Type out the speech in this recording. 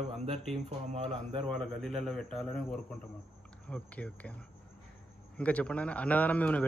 అందరు team form అవ్వాలి, అందరు వాళ్ళ గల్లీలలో పెట్టాలని కోరుకుంటున్నాం. ఓకే ఓకే అన్న. ఇంకా చెప్పండి అన్న, అన్నదానం ఏమైనా?